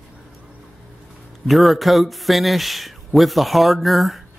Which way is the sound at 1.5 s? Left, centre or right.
Centre.